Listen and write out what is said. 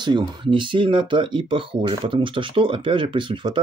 Не сильно-то и похоже, потому что, опять же, при сульфатации.